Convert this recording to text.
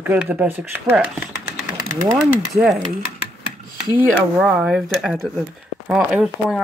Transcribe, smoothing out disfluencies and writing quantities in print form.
Good at the Best Express. One day, he arrived at the... Well, it was pulling.